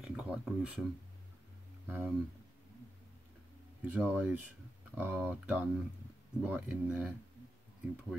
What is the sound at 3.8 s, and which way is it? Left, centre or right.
Speech, centre.